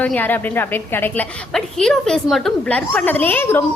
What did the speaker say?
யாரு அப்படின்ற அப்டேட் கிடைக்கல. But hero face மட்டும் பிளர் பண்ணதுலேயே ரொம்ப.